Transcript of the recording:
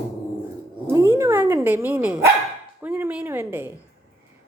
മീൻ വാങ്ങണ്ടേ? മീൻ, കുഞ്ഞിന് മീൻ വേണ്ടേ?